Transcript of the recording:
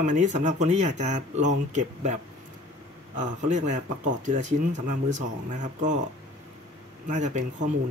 ประมาณนี้สำหรับคนที่อยากจะลองเก็บแบบ เขาเรียกอะไรประกอบทีละชิ้นสำหรับมือสองนะครับ ก็ น่าจะเป็นข้อมูล